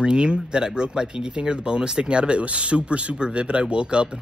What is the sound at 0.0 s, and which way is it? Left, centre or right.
Speech, right.